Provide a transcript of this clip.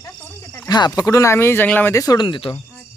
हां, पकडून आम्ही जंगलामध्ये सोडून देतो.